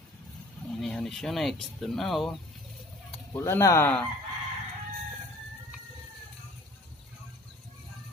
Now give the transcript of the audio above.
Ini Hanisyonex. Ito na oh. Pula na.